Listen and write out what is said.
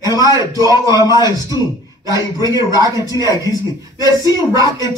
Am I a dog or am I a stone that you bring in rock and tin against me? They see rock and